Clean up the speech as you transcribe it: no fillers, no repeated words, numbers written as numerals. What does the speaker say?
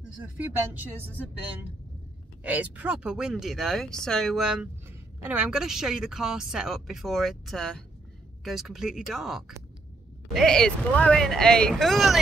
There's a few benches, there's a bin. It is proper windy though, so anyway, I'm going to show you the car set up before it goes completely dark. It is blowing a.